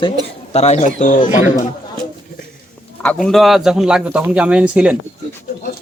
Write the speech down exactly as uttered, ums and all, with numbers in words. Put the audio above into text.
তারাই হয়তো ভালো জানে। আগুনটা যখন লাগবে তখন কি আমি এখানে ছিলেন?